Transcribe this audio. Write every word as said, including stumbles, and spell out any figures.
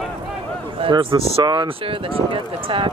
There's the sun. Make sure that you get the tax.